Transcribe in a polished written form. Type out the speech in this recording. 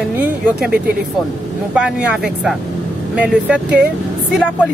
Li, yo kenbe telefòn. Nou pa nwi avèk sa. Men lefèt ke si lapolis.